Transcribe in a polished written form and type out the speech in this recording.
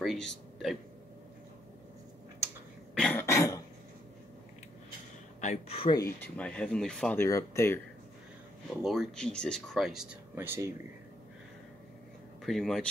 I pray to my Heavenly Father up there, the Lord Jesus Christ, my Savior. Pretty much.